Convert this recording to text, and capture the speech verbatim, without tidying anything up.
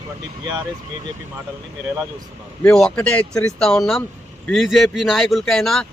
BRS BJP మాటల్ని మీరు ఎలా చూస్తున్నారు? మేము ఒక్కటే హెచ్చరిస్తా ఉన్నాం, బీజేపీ నాయకులకైనా.